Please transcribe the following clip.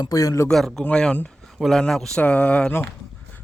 Yan po yung lugar ko ngayon. Wala na ako sa ano.